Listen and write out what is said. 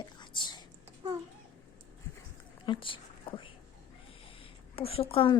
Aç. Tamam. Aç. Koy. Boşluk kalmıyor.